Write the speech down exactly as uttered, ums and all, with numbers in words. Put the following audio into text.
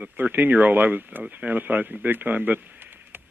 A thirteen-year-old, I was I was fantasizing big time, but.